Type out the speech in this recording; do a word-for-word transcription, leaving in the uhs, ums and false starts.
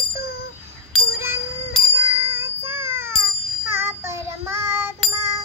तू पुरंदराचा हा परमात्मा.